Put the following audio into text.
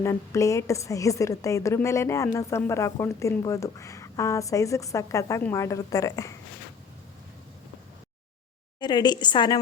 ನನ್ನ plate size ಇರುತ್ತೆ, ಇದ್ರ ಮೇಲೇ ಅನ್ನ ಸಾಂಬಾರು ಹಾಕ್ಕೊಂಡು ತಿನ್ಬೋದು. ಆ ಸೈಜಿಗೆ ಸಖತ್ತಾಗಿ ಮಾಡಿರ್ತಾರೆ. ರೆಡಿ ಸ್ನಾನ.